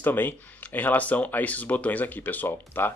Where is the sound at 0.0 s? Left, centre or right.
Left.